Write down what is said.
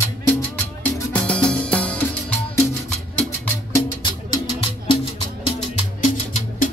(no speech)